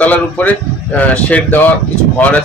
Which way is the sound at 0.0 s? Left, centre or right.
Centre.